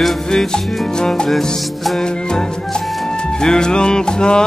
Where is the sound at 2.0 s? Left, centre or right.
Left.